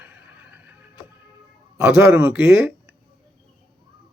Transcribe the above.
অধর্মকে।